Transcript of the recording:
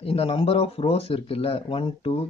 இந்த number of rose இருக்குல்ல, 1 2.